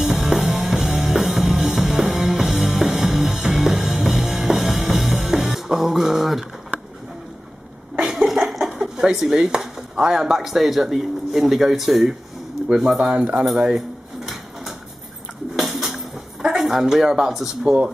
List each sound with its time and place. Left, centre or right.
0.0 s music: centre
8.5 s a sound: centre
8.8 s speech: centre
13.1 s speech: right
13.7 s drawer open or close: centre
15.5 s a sound: centre
16.4 s speech: centre